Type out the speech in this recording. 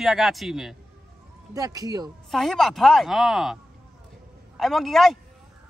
गाछी में। देखियो सही बात है। हाँ। आई मंगी आई।